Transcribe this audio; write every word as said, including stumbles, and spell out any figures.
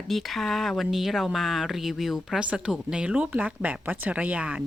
สดีค่ะ วันนี้เรามารีวิวพระสถูปในรูปลักษณ์แบบวัชรยาน